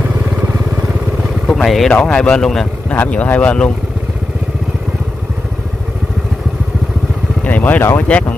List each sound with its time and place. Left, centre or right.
1.5 s speech: centre
1.9 s speech: centre
3.0 s speech: centre
7.4 s vehicle: centre
8.1 s speech: centre